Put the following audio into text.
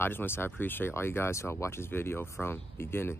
I just want to say I appreciate all you guys who have watched this video from beginning.